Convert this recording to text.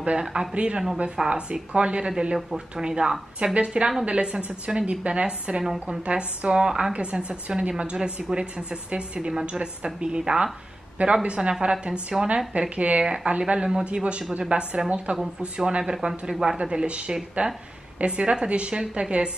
Aprire nuove fasi, cogliere delle opportunità. Si avvertiranno delle sensazioni di benessere in un contesto, anche sensazioni di maggiore sicurezza in se stessi, di maggiore stabilità, però bisogna fare attenzione perché a livello emotivo ci potrebbe essere molta confusione per quanto riguarda delle scelte, e si tratta di scelte che